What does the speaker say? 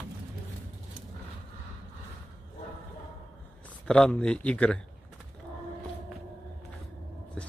Странные игры. То есть